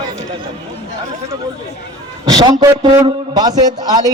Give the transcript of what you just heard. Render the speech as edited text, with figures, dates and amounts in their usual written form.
Shankarpur Based Ali.